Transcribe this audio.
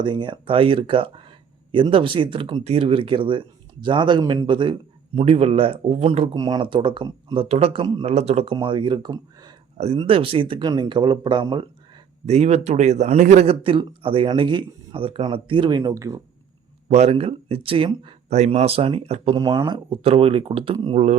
தாய் இருக்கா, எந்த விஷயத்திற்கும் தீர்வு இருக்கிறது. ஜாதகம் என்பது முடிவல்ல, ஒவ்வொன்றுக்குமான தொடக்கம். அந்த தொடக்கம் நல்ல தொடக்கமாக இருக்கும். அது எந்த விஷயத்துக்கும் நீங்கள் கவலைப்படாமல் தெய்வத்துடைய அனுகிரகத்தில் அதை அணுகி அதற்கான தீர்வை நோக்கி வாருங்கள். நிச்சயம் தாய் மாசாணி அற்புதமான உத்தரவுகளை கொடுத்து உங்கள்.